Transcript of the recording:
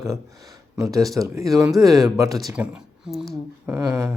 நல்லா டேஸ்ட்டாக இருக்குது. இது வந்து பட்டர் சிக்கன்.